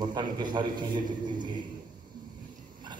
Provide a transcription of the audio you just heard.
Ton की सारी चीजें दिखती थी।